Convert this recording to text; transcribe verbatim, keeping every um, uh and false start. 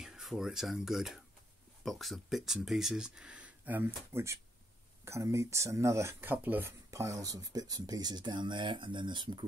For its own good box of bits and pieces, um, which kind of meets another couple of piles of bits and pieces down there, and then there's some